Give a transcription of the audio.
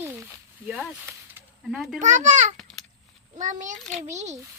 Yes. Another one. Papa! Mommy, it's me.